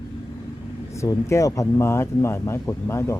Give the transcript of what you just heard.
สวนแก้วพันไม้จำหน่ายไม้ผลไม้ดอก